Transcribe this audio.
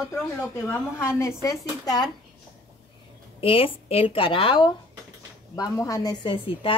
Nosotros lo que vamos a necesitar es el carao. Vamos a necesitar